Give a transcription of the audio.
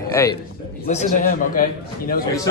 Hey, listen to him, okay? He knows what he's